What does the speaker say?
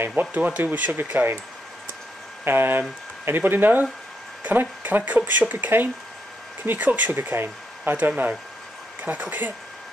What do I do with sugarcane? Anybody know? Can I cook sugarcane? Can you cook sugarcane? I don't know. Can I cook it?